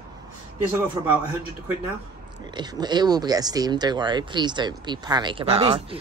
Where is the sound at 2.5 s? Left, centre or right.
Centre.